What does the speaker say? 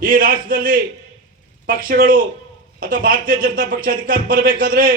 ಈ ರಾಷ್ಟ್ರದಲ್ಲಿ ಪಕ್ಷಗಳು ಅಥವಾ ಭಾರತೀಯ ಜನತಾ ಪಕ್ಷ ಅಧಿಕಾರಕ್ಕೆ ಬರಬೇಕಾದ್ರೆ.